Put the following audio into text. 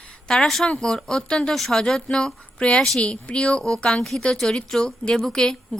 তারাশঙ্কর অত্যন্ত সযত্ন প্রয়াসী প্রিয় ও কাঙ্ক্ষিত চরিত্র দেবুকে।